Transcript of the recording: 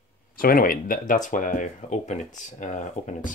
So anyway, that's why I open it.